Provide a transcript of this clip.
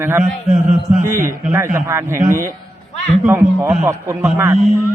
นะครับ ที่ได้สะพานแห่งนี้ ต้องขอขอบคุณมากๆ